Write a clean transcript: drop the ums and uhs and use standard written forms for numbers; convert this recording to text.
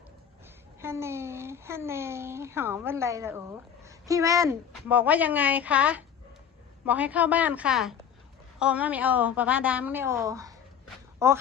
ฮันเน่ฮันเน่หอมอะไรล่ะโอ้พี่แว่นบอกว่ายังไงคะ บอกให้เข้าบ้านค่ะ โอ้มามีโอป้าป้าดามไม่โอ โอ。